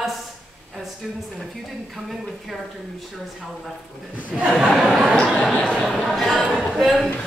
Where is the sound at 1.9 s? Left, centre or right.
Centre.